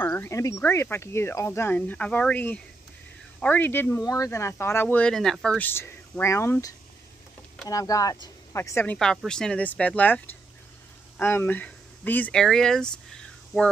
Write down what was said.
And it'd be great if I could get it all done. I've already did more than I thought I would in that first round, and I've got like 75% of this bed left. These areas were